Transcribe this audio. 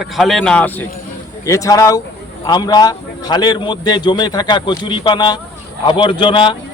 খালে না আসে। এছাড়াও আমরা খালের মধ্যে জমে থাকা কচুরিপানা, আবর্জনা।